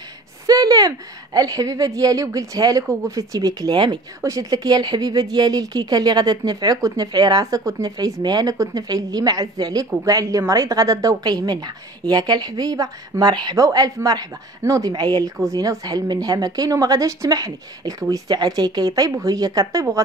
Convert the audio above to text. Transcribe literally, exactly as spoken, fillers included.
سلام الحبيبة ديالي، وقلتها لك ووفيتي بكلامي وشفت لك يا الحبيبة ديالي الكيكه اللي غادا تنفعك وتنفعي راسك وتنفعي زمانك وتنفعي اللي ما عز عليك وكاع اللي مريض غادا تذوقيه منها. ياك الحبيبة، مرحبا وألف مرحبا. نوضي معايا للكوزينه وسهل منها ما كاين وما غاداش تمحني. الكويس تاعها كيطيب وهي كطيب.